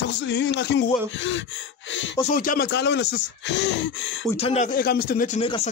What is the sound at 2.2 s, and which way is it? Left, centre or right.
Speech, left.